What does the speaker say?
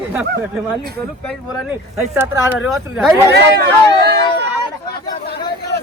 मालकी करू, काहीच बोला नाही. 17,000 वाचू द्या. नाही, नाही.